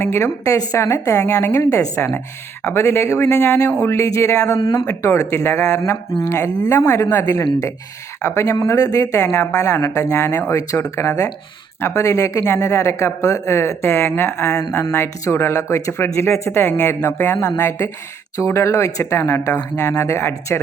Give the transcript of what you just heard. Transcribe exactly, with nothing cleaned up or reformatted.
ആണെങ്കിലും ടേസ്റ്റാണ്, തേങ്ങ ആണെങ്കിലും ടേസ്റ്റാണ്. അപ്പോൾ ഇതിലേക്ക് പിന്നെ ഞാൻ ഉള്ളി, ജീരകം അതൊന്നും ഇട്ട് കൊടുത്തില്ല, കാരണം എല്ലാ മരുന്നും അതിലുണ്ട്. അപ്പോൾ നമ്മൾ ഇത് തേങ്ങാപ്പാലാണ് കേട്ടോ ഞാൻ ഒഴിച്ചു കൊടുക്കണത്. അപ്പോൾ ഇതിലേക്ക് ഞാനൊരു അരക്കപ്പ് തേങ്ങ നന്നായിട്ട് ചൂടുവെള്ളമൊക്കെ ഒഴിച്ച്, ഫ്രിഡ്ജിൽ വെച്ച തേങ്ങയായിരുന്നു. അപ്പോൾ ഞാൻ നന്നായിട്ട് ചൂടുവെള്ളം ഒഴിച്ചിട്ടാണ് കേട്ടോ ഞാനത് അടിച്ചെടുക്കുന്നത്.